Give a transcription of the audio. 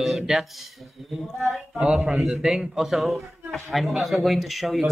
That's all from the thing. Also, I'm also going to show you.